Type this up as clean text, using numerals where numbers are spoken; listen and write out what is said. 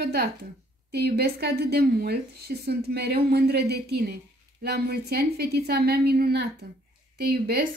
Niciodată. Te iubesc atât de mult și sunt mereu mândră de tine. La mulți ani, fetița mea minunată! Te iubesc.